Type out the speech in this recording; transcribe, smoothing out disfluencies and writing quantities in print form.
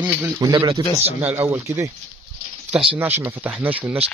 والنبي لا تفتح سنها الأول كده، افتح سنها عشان ما فتحناش والناس.